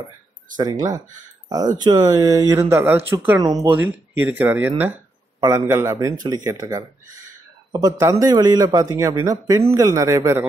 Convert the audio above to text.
சரிங்களா? அது இருந்தால், அதாவது சுக்கிரன் 9இல் இருக்கிறார், என்ன பலன்கள் அப்படின்னு சொல்லி கேட்டிருக்காரு. அப்போ தந்தை வழியில் பார்த்தீங்க அப்படின்னா பெண்கள் நிறைய பேர் இருக்கலாம்.